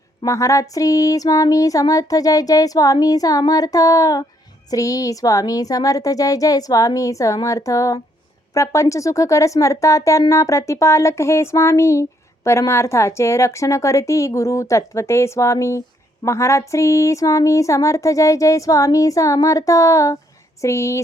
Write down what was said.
महाराज श्री स्वामी समर्थ जय जय स्वामी समर्थ. श्री स्वामी समर्थ जय जय स्वामी समर्थ. प्रपंच सुख कर स्मरता त्यांना प्रतिपालक हे स्वामी. परमार्थाचे रक्षण करती गुरु तत्व ते स्वामी. महाराज श्री स्वामी समर्थ जय जय स्वामी समर्थ. श्री.